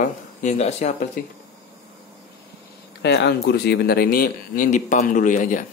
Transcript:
Ya nggak siapa sih. Kayak anggur sih. Bentar, ini dipam dulu ya aja.